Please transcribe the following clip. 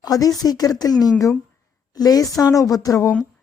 அதி சீக்கிரத்தில் நீங்கும் லேசான உபத்திரவம்.